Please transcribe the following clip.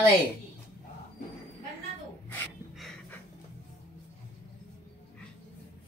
नहीं।